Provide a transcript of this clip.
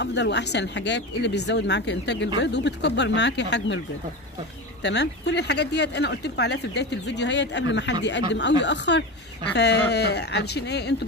أفضل وأحسن الحاجات اللي بتزود معاكي إنتاج البيض وبتكبر معاكي حجم البيض. تمام. كل الحاجات ديت أنا قلت لكم عليها في بداية الفيديو هيت قبل ما حد يقدم أو ياخر، فعلشان إيه انتوا.